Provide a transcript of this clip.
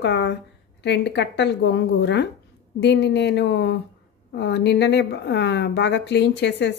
ఒక 2 కట్టలు గోంగూర. దీన్ని నేను నిన్ననే బాగా క్లీన్ చేసేసి.